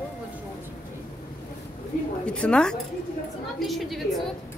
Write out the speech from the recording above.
Вот желтенький. И цена? Цена 1900.